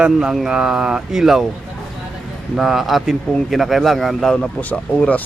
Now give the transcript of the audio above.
Ang ilaw na atin pong kinakailangan lalo na po sa oras.